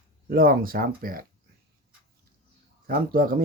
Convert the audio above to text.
รอง 38 สามตัวก็มี